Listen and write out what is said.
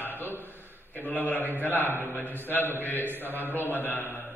Che non lavorava in Calabria, un magistrato che stava a Roma da